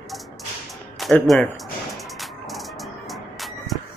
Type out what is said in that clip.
એક મિનિટ.